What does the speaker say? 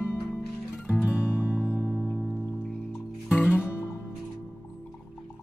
(no speech)